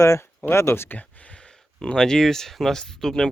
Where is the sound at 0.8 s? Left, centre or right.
Left.